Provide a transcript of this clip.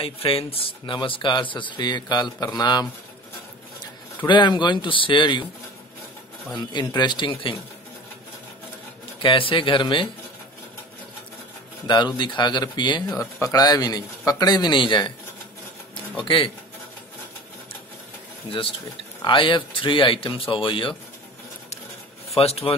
Hi friends, नमस्कार, सत श्री अकाल, प्रणाम। Today I am going to share you one interesting thing. कैसे घर में दारू दिखाकर पिए और पकड़ाए भी नहीं, पकड़े भी नहीं जाएं। Okay, just wait. I have three items over here. First one.